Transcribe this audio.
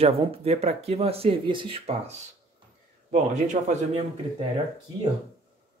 Já vamos ver para que vai servir esse espaço. Bom, a gente vai fazer o mesmo critério aqui, ó.